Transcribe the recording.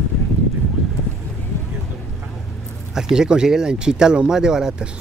Aquí se consigue lanchita lo más de baratas.